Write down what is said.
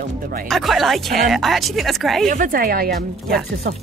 The rain. I quite like it. I actually think that's great. The other day I went to a soft